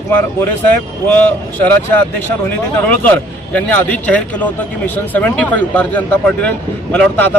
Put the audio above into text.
कुमार गोरे साहेब व शहराच्या अध्यक्षा रोहिणी तडवळकर यांनी आधीच जाहीर केलं होतं की मिशन 75 भारतीय जनता पार्टी राहील. मला वाटतं आता.